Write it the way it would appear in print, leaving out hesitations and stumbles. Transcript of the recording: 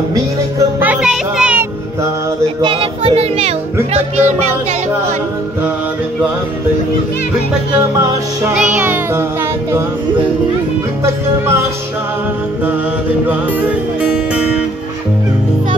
Asta este telefonul meu, propriul meu telefon. Nu e al tatălui.